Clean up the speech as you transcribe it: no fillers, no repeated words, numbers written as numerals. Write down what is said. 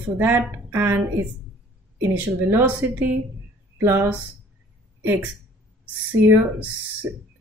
For that, and its initial velocity plus x0.